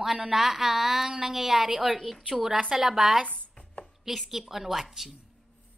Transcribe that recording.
Ano na ang nangyayari or itsura sa labas, please keep on watching.